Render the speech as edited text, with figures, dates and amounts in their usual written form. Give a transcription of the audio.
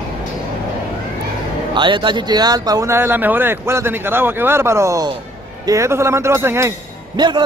Ahí está Chichigalpa, una de las mejores escuelas de Nicaragua, qué bárbaro. Y esto solamente lo hacen en miércoles.